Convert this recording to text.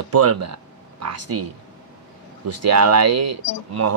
Jebol, Mbak. Pasti. Gusti Allah Maha.